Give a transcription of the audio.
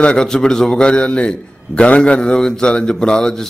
ఖర్చు పెట్టి శుభకార్యాల్ని ఘనంగా నిర్వహించాలని చెప్పి ఆలోచిస్తారు.